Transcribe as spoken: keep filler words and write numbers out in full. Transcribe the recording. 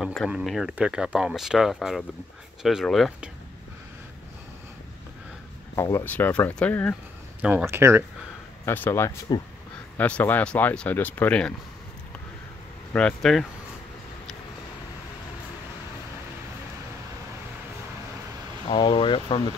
I'm coming here to pick up all my stuff out of the scissor lift. All that stuff right there. Don't want to carry it. That's the last, ooh, that's the last lights I just put in. Right there. All the way up from the